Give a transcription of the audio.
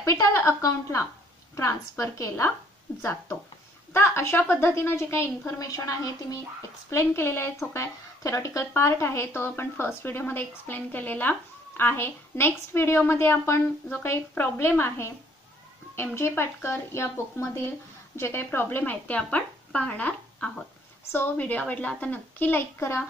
Capital अकाउंटला transfer केला जातो. तर अशा पद्धतीनं जे काही इन्फॉर्मेशन आहे ती मी एक्सप्लेन केलेलं आहे. तो काय थेरॉटिकल पार्ट आहे तो आपण फर्स्ट व्हिडिओमध्ये एक्सप्लेन केलेला आहे. नेक्स्ट व्हिडिओमध्ये आपण जो काही प्रॉब्लेम आहे MJ Patkar या बुकमधील जे काही प्रॉब्लेम आहेत ते आपण पाहणार आहोत. सो व्हिडिओ आवडला तर नक्की लाईक करा.